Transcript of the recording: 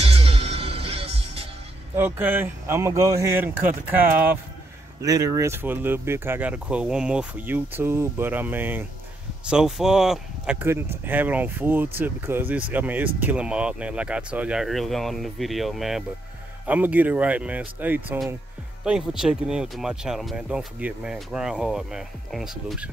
Okay, I'm gonna go ahead and cut the car off. Let it rest for a little bit, 'cause I gotta quote one more for YouTube. But I mean, so far I couldn't have it on full tip because it's killing my alternator, like I told y'all earlier on in the video, man. But I'm gonna get it right, man. Stay tuned. Thank you for checking in with my channel, man. Don't forget, man, grind hard, man. On solution.